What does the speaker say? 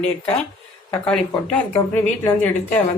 பண்ணியிருக்கேன். தக்காளி போட்டு அதுக்கப்புறம் வீட்டிலேருந்து எடுத்து.